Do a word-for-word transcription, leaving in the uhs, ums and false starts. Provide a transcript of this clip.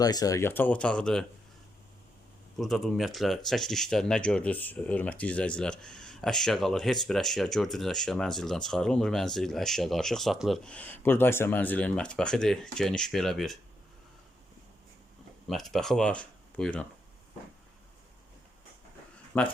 Isə yataq otağıdır. Burada da ümumiyyətlə çəkilişdə nə gördünüz, hörmətli izləyicilər, əşya qalır. Heç bir əşya, gördüyünüz əşya mənzildən çıxarılmır. Mənzil əşya qarışıq satılır. Burada isə mənzilin mətbəxidir. Geniş belə bir mətbəxi var. Buyurun.